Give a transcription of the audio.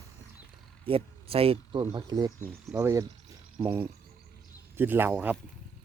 เอ็ดใส่ต้นผักขี้เหล็กนี่เราไปเอ็ดหมอง กินเหล้าครับ